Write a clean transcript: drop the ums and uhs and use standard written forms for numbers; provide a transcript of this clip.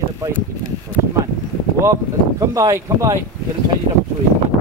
Get a bite if you can first. Come on. Walk. Come by, come by. Get him tidied up through you. Come on.